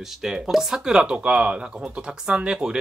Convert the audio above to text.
して、ほんと桜とか、なんかほんとたくさんね、こう売れ